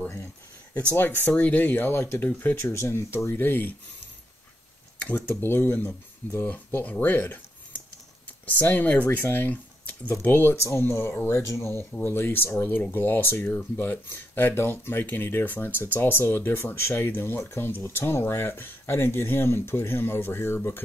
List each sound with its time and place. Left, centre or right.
1.2 s speech: left
4.9 s a sound: left
5.3 s speech: left